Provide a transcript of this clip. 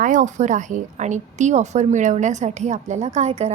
काय ऑफर आहे आणि ती ऑफर मिळवण्यासाठी आपल्याला काय करावं.